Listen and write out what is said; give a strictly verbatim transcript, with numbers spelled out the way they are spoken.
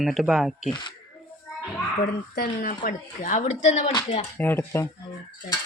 എന്നിട്ട് ബാക്കി. ഇവിടുത്തെ എന്നാ പഠിക്കുക, അവിടുത്തെ എന്നാ പഠിക്കുക? എവിടുത്തെ? അവിടുത്തെ.